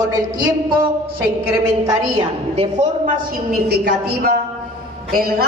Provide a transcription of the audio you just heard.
Con el tiempo se incrementarían de forma significativa el